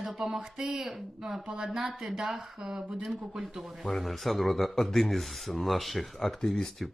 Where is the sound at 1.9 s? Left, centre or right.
Centre.